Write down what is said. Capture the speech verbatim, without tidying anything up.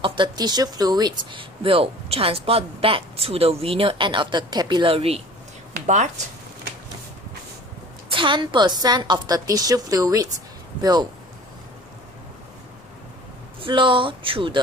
Of the tissue fluids will transport back to the venous end of the capillary, but ten percent of the tissue fluids will flow through the